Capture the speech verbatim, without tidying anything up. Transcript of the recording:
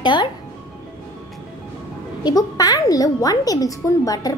Butter. இப்போ பேனில் one table spoon butter.